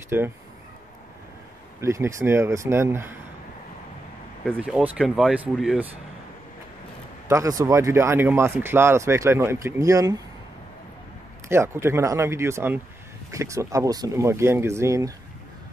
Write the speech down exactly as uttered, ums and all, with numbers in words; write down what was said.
Will ich nichts Näheres nennen. Wer sich auskennt, weiß, wo die ist. Dach ist soweit wieder einigermaßen klar, das werde ich gleich noch imprägnieren. Ja, guckt euch meine anderen Videos an. Klicks und Abos sind immer gern gesehen.